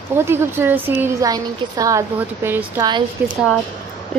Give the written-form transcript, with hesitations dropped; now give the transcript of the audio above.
बहुत ही खूबसूरत सी डिज़ाइनिंग के साथ, बहुत ही प्यारे स्टाइल्स के साथ।